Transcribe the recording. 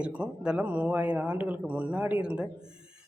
இருக்கும். இதெல்லாம் 3000 ஆண்டுகளுக்கு முன்னாடி இருந்த.